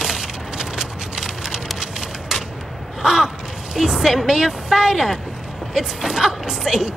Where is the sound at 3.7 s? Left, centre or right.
Centre.